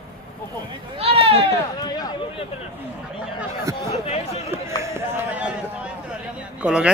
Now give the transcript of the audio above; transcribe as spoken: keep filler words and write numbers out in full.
Con lo que